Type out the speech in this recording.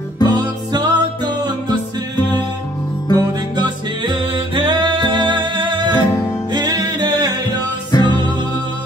없었던 것은 모든 것이 은혜였어.